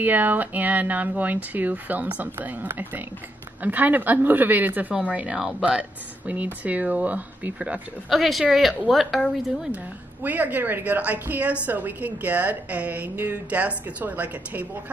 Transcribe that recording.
And now I'm going to film something, I think. I'm kind of unmotivated to film right now, but we need to be productive. Okay, Sherry, what are we doing now? We are getting ready to go to IKEA so we can get a new desk. It's really like a table.